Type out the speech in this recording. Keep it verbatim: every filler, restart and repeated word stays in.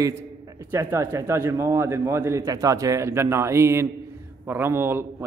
تحتاج تحتاج المواد المواد اللي تحتاجها البنائين والرمل.